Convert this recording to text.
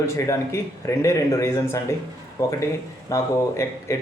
చేయడానికి రెండే రెండు రీజన్స్ అండి. ఒకటి, నాకు.